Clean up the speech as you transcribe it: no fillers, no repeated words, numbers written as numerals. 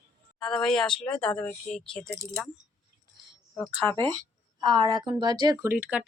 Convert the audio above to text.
দাদাভাই আসলো, দাদাভাইকে খেতে দিলাম, ও খাবে। আর এখন বাজে ঘড়ির কাঁটা।